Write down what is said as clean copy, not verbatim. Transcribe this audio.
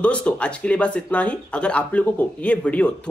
दोस्तों आज के लिए बस इतना ही। अगर आप लोगों को ये वीडियो